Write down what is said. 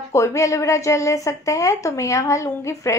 कोई भी aloe vera gel ले सकते हैं। तो मैं यहाँ लूँगी फ्रेश।